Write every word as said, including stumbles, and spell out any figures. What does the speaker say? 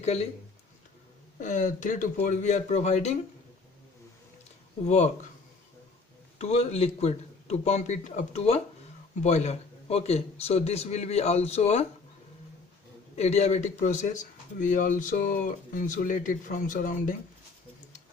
Uh, three to four we are providing work to a liquid to pump it up to a boiler. Okay, so this will be also a adiabatic process. We also insulate it from surrounding.